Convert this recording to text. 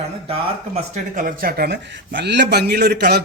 Dark mustard colour ചാർട്ടാണ്. നല്ല ഭംഗിയുള്ള ഒരു കളർ.